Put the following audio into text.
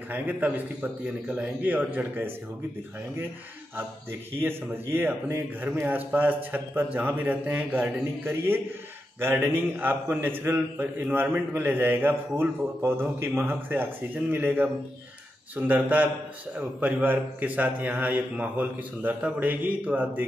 दिखाएंगे, तब इसकी पत्तियां निकल आएंगी और जड़ कैसे होगी दिखाएंगे। आप देखिए, समझिए, अपने घर में आसपास छत पर जहाँ भी रहते हैं गार्डनिंग करिए। गार्डनिंग आपको नेचुरल इन्वायरमेंट में ले जाएगा, फूल पौधों की महक से ऑक्सीजन मिलेगा, सुंदरता परिवार के साथ यहाँ एक माहौल की सुंदरता बढ़ेगी। तो आप।